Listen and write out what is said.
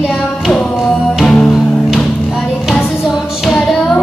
Downpour. Body passes own shadow.